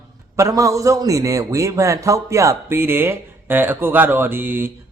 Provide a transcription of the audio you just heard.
ပထမဦးဆုံးအနေနဲ့ဝေဖန်ထောက်ပြပေးတဲ့အကိုကတော့ဒီ